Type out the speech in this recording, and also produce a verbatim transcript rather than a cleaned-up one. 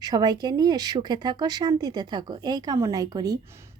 সবাইকে নিয়ে সুখে থাকো, শান্তিতে থাকো, এই কামনাই করি।